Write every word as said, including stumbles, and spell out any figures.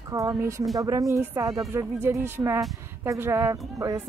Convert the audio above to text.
Mieliśmy dobre miejsca, dobrze widzieliśmy, także bo jest.